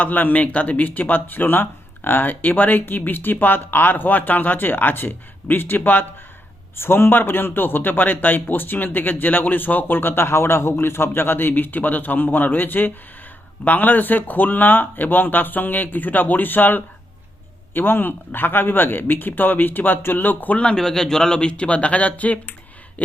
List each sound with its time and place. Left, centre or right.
0.0 s speech: left
6.7 s a man's voice: left
20.7 s speech: centre; by 23.1 s left